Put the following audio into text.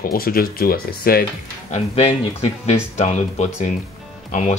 You can also just do as I said, and then you click this download button, and once